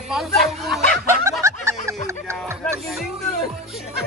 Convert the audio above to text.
Nagising tuloy.